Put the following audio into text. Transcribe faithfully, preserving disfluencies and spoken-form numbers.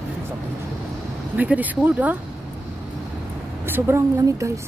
Oh my God, it's cold, ah. Sobrang lamig, guys.